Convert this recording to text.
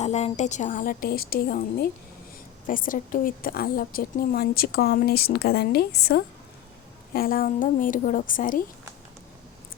చాలా అంటే చాలా టేస్టీగా ఉంది. పెసరట్టు విత్ అల్లం చట్నీ మంచి కాంబినేషన్ కదండి. సో ఎలా ఉందో మీరు కూడా ఒకసారి.